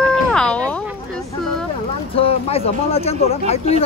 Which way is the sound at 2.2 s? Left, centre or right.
Centre.